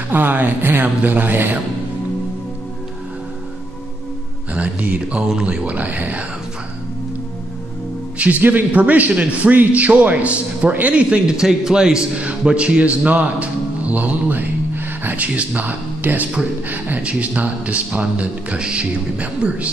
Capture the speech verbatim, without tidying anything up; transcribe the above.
I am that I am. And I need only what I have. She's giving permission and free choice for anything to take place, but she is not lonely, and she is not desperate, and she's not despondent, 'cause she remembers.